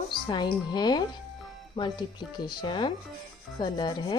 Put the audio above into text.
Sign है multiplication, colour है।